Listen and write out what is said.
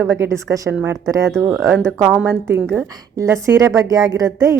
ಬಗ್ಗೆ ಡಿಸ್ಕಷನ್ ಮಾಡ್ತಾರೆ. ಅದು ಒಂದು ಕಾಮನ್ ಥಿಂಗ್. ಇಲ್ಲ ಸೀರೆ ಬಗ್ಗೆ ಆಗಿರುತ್ತೆ.